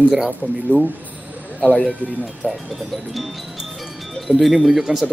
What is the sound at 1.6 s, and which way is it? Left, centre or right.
Speech, left.